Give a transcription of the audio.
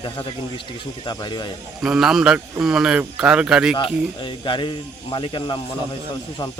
দেখা যাক ইনভেস্টিগেশন কি তা বাইরে হয়। মানে নাম ডাক, মানে কার গাড়ি কি? এই গাড়ির মালিকের নাম মনে হয় সুশান্ত।